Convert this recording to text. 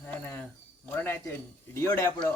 ನಾನು ಮೊರನೆ ಆಯ್ತು ಡಿಯೋ ಡ್ಯಾಪುಡು.